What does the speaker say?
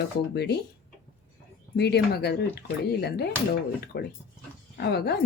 ಹೋಗಬೇಡಿ, ಮೀಡಿಯಮ್ ಆಗಾದರೂ ಇಟ್ಕೊಳ್ಳಿ, ಇಲ್ಲಾಂದರೆ ಲೋ ಇಟ್ಕೊಳ್ಳಿ. ಆವಾಗ.